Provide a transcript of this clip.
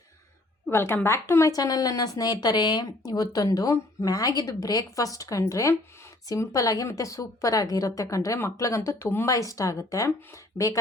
Welcome back to my channel ನನ್ನ ಸ್ನೇಹಿತರೆ. ಇವತ್ತೊಂದು ಮ್ಯಾಗಿದು ಬ್ರೇಕ್ಫಾಸ್ಟ್ ಕಂಡ್ರೆ ಸಿಂಪಲಾಗಿ ಮತ್ತು ಸೂಪರಾಗಿರುತ್ತೆ ಕಣ್ರೆ. ಮಕ್ಳಿಗಂತೂ ತುಂಬ ಇಷ್ಟ ಆಗುತ್ತೆ. ಬೇಕಾ.